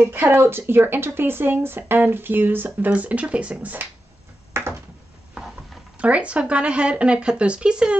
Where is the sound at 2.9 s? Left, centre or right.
Right.